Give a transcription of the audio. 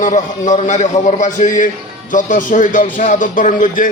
নরনারী হবরবাসী অইয়ে, যত শহীদ অল শাহাদত বরণ গইজ্জে,